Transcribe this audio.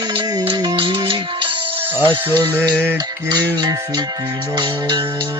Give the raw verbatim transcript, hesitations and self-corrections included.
আসলে কেউ সুখী নয়।